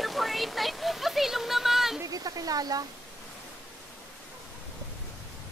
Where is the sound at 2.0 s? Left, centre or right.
Right.